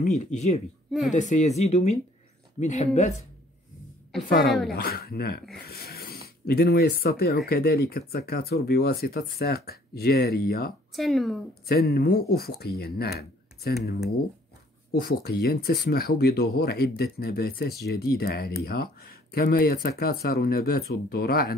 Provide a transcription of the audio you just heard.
جميل، إيجابي. نعم. هذا سيزيد من حبات الفراولة. نعم. إذن ويستطيع كذلك التكاثر بواسطة ساق جارية تنمو أفقيا. نعم، تنمو أفقيا تسمح بظهور عدة نباتات جديدة عليها، كما يتكاثر نبات الذرة عن